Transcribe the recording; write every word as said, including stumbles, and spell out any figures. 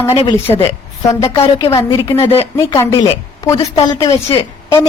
അങ്ങനെ വിളിച്ചത്? സ്വന്തക്കാരൊക്കെ വന്നിരിക്കുന്നത് നീ കണ്ടില്ലേ? പൊതുസ്ഥലത്ത് വെച്ച് എന്നെ.